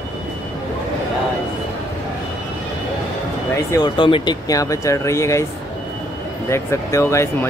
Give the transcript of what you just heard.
Guys ये automatic यहाँ पे चढ़ रही है गाइस, देख सकते हो गाइस।